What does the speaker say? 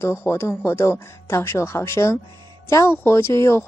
多活动活动，到时候好生。家务活就又。